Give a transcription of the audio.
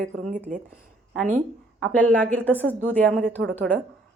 करून घेतलेत आणि आपल्याला लागेल तसंच दूध यामध्ये थोडं थोडं.